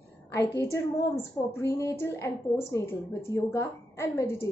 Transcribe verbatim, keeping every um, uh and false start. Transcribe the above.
I cater moms for prenatal and postnatal with yoga and meditation.